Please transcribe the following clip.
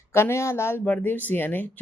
કનૈયાલાલ બળદેવસિંહ અને.